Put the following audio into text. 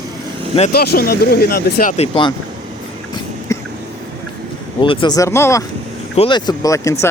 Не то, що на другий, на 10-й план. Вулиця Зернова. Колись тут була кінцева.